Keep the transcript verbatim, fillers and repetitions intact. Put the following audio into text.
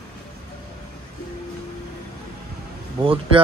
बहुत प्यारा।